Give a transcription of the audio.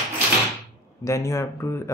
Then you have to